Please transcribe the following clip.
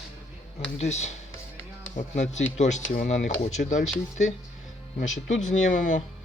Десь от на цій точці вона не хоче далі йти. Ми ще тут знімемо.